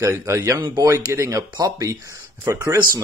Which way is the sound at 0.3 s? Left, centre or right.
Right.